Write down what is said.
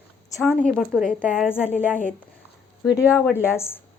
छान हे भटुरे तयार झालेले आहेत. व्हिडिओ आवडल्यास.